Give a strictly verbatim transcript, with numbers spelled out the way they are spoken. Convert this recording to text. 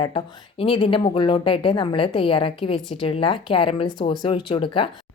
കേട്ടോ. ഇനി ഇതിന്റെ മുകളിലോട്ടായിട്ട് നമ്മൾ തയ്യാറാക്കി വെച്ചിട്ടുള്ള കാരമൽ സോസ് ഒഴിച്ചു കൊടുക്കുക.